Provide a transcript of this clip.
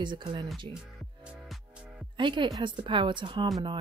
Physical energy. Agate has the power to harmonise.